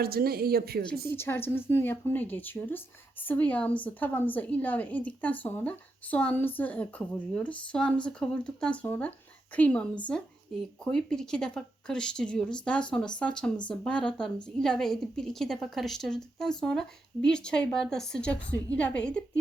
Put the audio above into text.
Harcını yapıyoruz. Şimdi iç harcımızın yapımına geçiyoruz. Sıvı yağımızı tavamıza ilave ettikten sonra soğanımızı kavuruyoruz. Soğanımızı kavurduktan sonra kıymamızı koyup bir iki defa karıştırıyoruz. Daha sonra salçamızı, baharatlarımızı ilave edip bir iki defa karıştırdıktan sonra bir çay bardağı sıcak suyu ilave edip